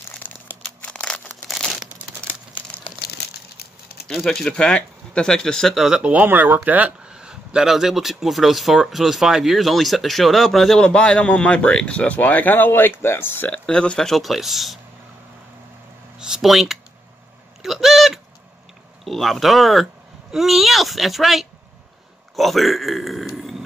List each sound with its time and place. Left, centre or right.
0.2 s crumpling: left
1.5 s crumpling: centre
2.9 s crumpling: left
4.1 s speech: centre
5.9 s speech: centre
6.2 s speech: right
7.2 s speech: centre
10.8 s speech: centre
13.5 s speech: centre
16.2 s a sound: centre
19.0 s speech: centre
22.3 s a sound: centre